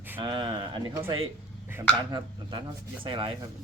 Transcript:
อันนี้เขาใส่น้ำตาลครับน้ำตาลเขาอย่าใส่หลายครับ